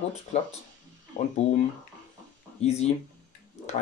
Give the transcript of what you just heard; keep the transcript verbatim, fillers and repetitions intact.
Gut, klappt. Und boom. Easy.